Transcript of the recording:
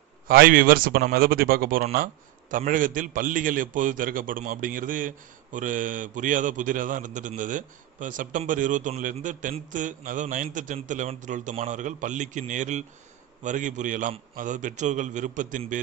Hi viewers, இப்போ நம்ம எதை பற்றி பார்க்க போகிறோம்னா, தமிழகத்தில் பள்ளிகள் எப்போது திறக்கப்படும் அப்படிங்கிறது ஒரு புரியாத புதிராக தான் இருந்துட்டு இருந்தது. இப்போ செப்டம்பர் 21லேருந்து 10th, அதாவது 9th, 10th, 11th, 12th மாணவர்கள் பள்ளிக்கு நேரில் வருகை புரியலாம். அதாவது பெற்றோர்கள் விருப்பத்தின் பேரில்.